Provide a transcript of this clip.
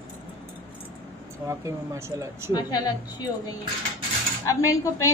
वाकई में माशाल्लाह अच्छी हो गई हैं। अब मैं इनको।